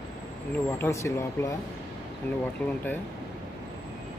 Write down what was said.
అన్ని హోటల్స్ లోపల అన్ని హోటళ్ళు ఉంటాయి.